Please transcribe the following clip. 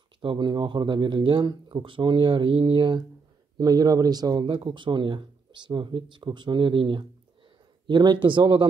Kitobining oxirida berilgan Cooksonia, Rhynia. Demak, 21-savolda Cooksonia, Psilofit, Cooksonia, Rhynia. 22-savol odam.